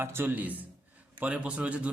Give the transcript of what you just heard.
48। পরের প্রশ্ন রয়েছে 2।